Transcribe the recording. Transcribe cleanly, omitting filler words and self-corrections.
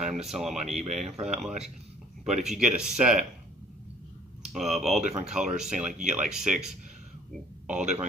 Time to sell them on eBay for that much. But if you get a set of all different colors, say like you get like 6 all different